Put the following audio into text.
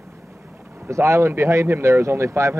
This island behind him there is only 500